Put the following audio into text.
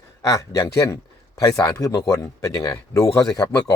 อ่ะอย่างเช่นไพศาลพืชมงคลเป็นยังไง ดูเขาสิครับเมื่อก่อน